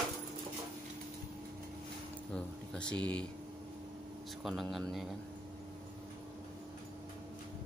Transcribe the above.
Tuh, dikasih sekonangannya kan.